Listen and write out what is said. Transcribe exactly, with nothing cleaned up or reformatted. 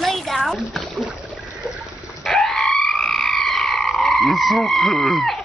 Lay down. It's okay.